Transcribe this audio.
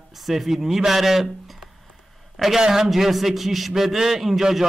سفید می‌بره. اگر هم G3 کیش بده اینجا.